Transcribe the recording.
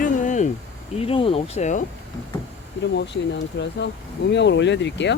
이름은 없어요. 이름 없이 그냥 들어서 무명으로 올려드릴게요.